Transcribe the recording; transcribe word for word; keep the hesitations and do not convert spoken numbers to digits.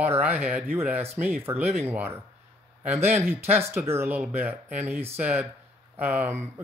Water I had, you would ask me for living water. And then he tested her a little bit, and he said, um,